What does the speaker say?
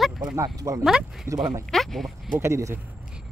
বলেন না, কিছু বলার নাই, কিছু বলার নাই। বউ খেয়ে দিয়েছে।